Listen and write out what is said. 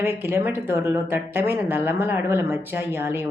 20 కిలోమీటర్ల దూరంలో దట్టమైన నల్లమల అడవుల మధ్య ఈ ఆలయం.